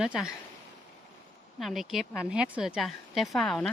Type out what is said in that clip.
แล้วจ้ะ น้ำได้เก็บอันแฮกเสือจ้ะแต่ฝ่าวนะ